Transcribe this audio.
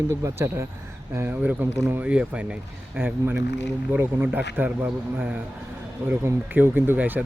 কিন্তু বাচ্চাটা ওইরকম কোনো ইয়ে পায় নাই, মানে বড় কোনো ডাক্তার বা ওইরকম কেউ কিন্তু গাইসা।